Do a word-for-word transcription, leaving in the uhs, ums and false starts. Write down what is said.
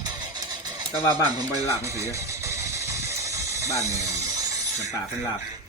แต่ว่าบ้านผมไปลาบมันสี บ้านเนี่ย จำปาเพิ่นลาบ